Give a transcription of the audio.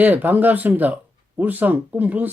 예, 반갑습니다. 울산 꿈.